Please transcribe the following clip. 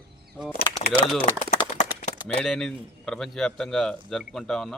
ఈరోజు మేడేని ప్రపంచవ్యాప్తంగా జరుపుకుంటా ఉన్నాం.